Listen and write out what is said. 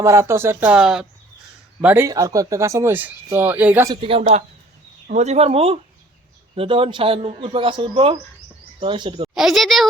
আমার হাতে আছে একটা বাড়ি আর কয়েকটা কাঁচামরিচ। তো এই গাছের থেকে আমরা মজি পারমু, যখন সায়ন উঠবো গাছে উঠবো তো সেট। এই যে।